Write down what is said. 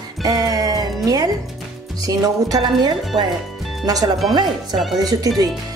Miel, si no os gusta la miel, pues no se lo pongáis, se la podéis sustituir.